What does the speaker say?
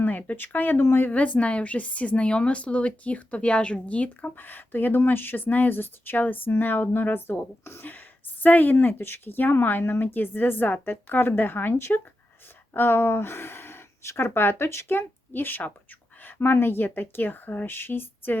Ниточка. Я думаю, ви з нею вже всі знайомі, особливо ті, хто в'яжуть діткам, то я думаю, що з нею зустрічались неодноразово. З цієї ниточки я маю на меті зв'язати кардиганчик, шкарпеточки і шапочку. У мене є таких 6.